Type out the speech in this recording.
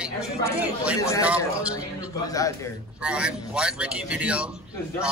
Playboy Dama. Subscribe, like Ricky video.